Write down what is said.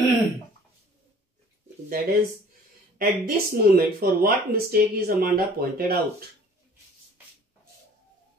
That is, at this moment, for what mistake is Amanda pointed out?